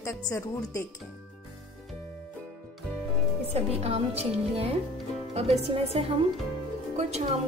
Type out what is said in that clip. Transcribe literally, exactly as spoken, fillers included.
तक ज़रूर देखें। ये सभी आम छील लिए हैं। अब इसमें से हम कुछ आम।